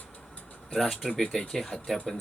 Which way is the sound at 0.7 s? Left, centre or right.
Centre.